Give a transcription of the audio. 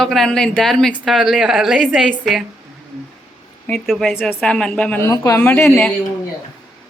છોકરાને લઈને ધાર્મિક સ્થળ લેવા લઈ જાય છે. મિતુભાઈ જો સામાન બામાન મૂકવા મળે ને.